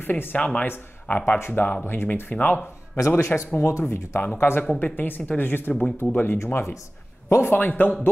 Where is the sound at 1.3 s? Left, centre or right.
Left.